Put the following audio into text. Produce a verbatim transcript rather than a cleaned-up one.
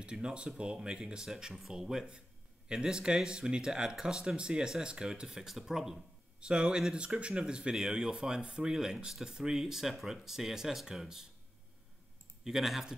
Do not support making a section full width. In this case, we need to add custom C S S code to fix the problem. So in the description of this video, you'll find three links to three separate C S S codes. You're gonna have to